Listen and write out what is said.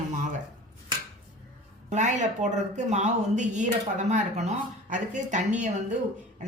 மாவை குழாயில் போடுறதுக்கு மாவு வந்து ஈரப்பதமாக இருக்கணும். அதுக்கு தண்ணியை வந்து